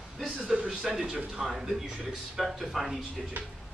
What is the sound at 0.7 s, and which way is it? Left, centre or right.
Speech, centre.